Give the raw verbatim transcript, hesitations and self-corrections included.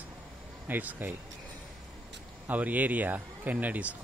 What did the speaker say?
Night sky. Our area, Kennedy School.